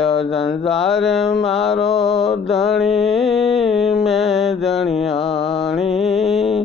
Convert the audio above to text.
संसार मारो धणी मैं धणियाणी।